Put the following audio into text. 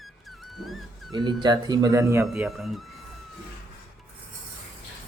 પેલી ચાથી મજા નહીં આવતી આપણને.